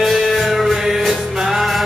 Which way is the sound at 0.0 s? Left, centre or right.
Centre.